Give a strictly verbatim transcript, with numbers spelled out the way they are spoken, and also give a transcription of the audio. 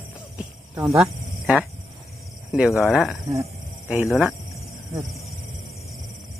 Kaon ba? Ha? Hindi ko na. Kahilo na.